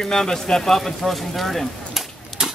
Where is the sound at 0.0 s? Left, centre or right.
Centre.